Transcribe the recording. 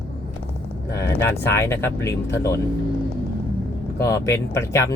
ด้านซ้ายนะครับริมถนน ก็เป็นประจำ